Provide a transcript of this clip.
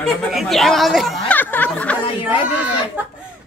Llévame.